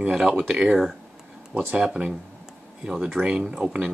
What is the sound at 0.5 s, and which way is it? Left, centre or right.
Speech, right.